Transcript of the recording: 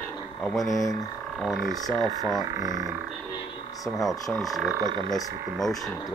I went in on the Soundfont and somehow changed it. I think I messed with the motion